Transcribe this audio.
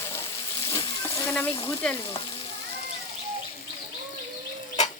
এখন আমি ঘুটে নেব।